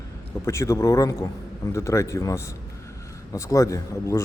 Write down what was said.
Копачі, доброго ранку. МД3 у нас на складі.